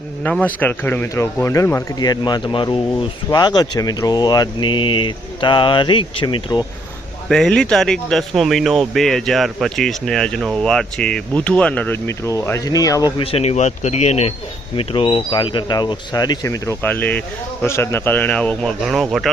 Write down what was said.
નમસ્કાર ખેડૂત મિત્રો, ગોંડલ માર્કેટ યાર્ડમાં તમારું સ્વાગત છે. મિત્રો, આજની તારીખ છે મિત્રો 1લી તારીખ, 10મો મહિનો 2025ને આજનો વાર છે બુધવારના રોજ. મિત્રો, આજની આવક વિશેની વાત કરીએ ને મિત્રો, કાલ કરતાં આવક સારી છે. મિત્રો, કાલે વરસાદના કારણે આવકમાં ઘણો ઘટાડો.